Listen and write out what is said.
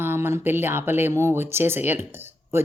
మనం పెళ్ళి ఆపలేము, వచ్చేసేయాలి.